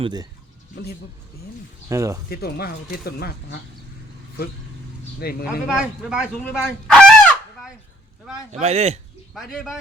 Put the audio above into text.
ติ มันเฮ็ดบ่เป็น นั่นเหรอ ที่ต้นมาที่ต้นมาฮะฝึกได้มือหนึง เอาบ๊ายบายบ๊ายบายสูงบ๊ายบายบ๊ายบายบ๊ายบาย บ๊ายบายดิ บายดิบาย